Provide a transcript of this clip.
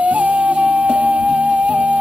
(no speech)